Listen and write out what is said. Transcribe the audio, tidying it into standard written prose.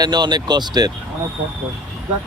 অনেক কষ্টের। অনেক কষ্ট। যাক।